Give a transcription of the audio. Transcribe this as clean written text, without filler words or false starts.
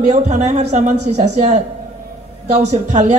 बेयाव थानाय हारसा मानसि सासेया गावसोर थालिया।